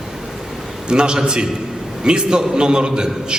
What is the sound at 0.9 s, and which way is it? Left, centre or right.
A man's voice, right.